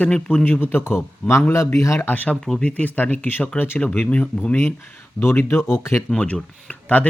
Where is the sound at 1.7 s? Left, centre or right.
Left.